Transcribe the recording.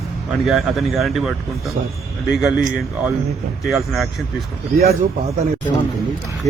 అతని గ్యారంటీ పట్టుకుంటాం. Legally all చేయాల్సిన యాక్షన్ తీసుకుంటాం. రియాజు పాత ఉంటుంది.